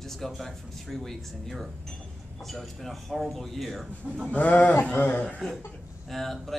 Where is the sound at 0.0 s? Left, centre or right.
Centre.